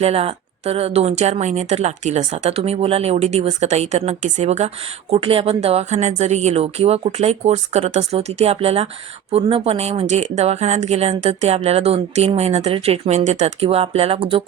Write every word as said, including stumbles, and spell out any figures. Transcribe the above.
आपल्याला तर दोन चार महिने तर लागतीलच. आता तुम्ही बोलाल एवढे दिवस का ताई, तर नक्कीच. हे बघा, कुठले आपण दवाखान्यात जरी गेलो किंवा कुठलाही कोर्स करत असलो, तिथे आपल्याला पूर्णपणे म्हणजे दवाखान्यात गेल्यानंतर ते आपल्याला दोन तीन महिना तरी ट्रीटमेंट देतात किंवा आपल्याला जो.